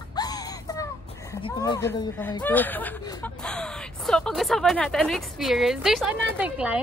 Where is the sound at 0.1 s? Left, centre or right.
Centre.